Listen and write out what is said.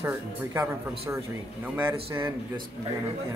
Hurting, recovering from surgery. No medicine, just, you know.